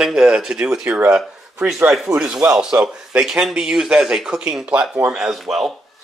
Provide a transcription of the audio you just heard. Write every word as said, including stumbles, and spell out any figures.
Thing to, to do with your uh, freeze-dried food as well. So they can be used as a cooking platform as well.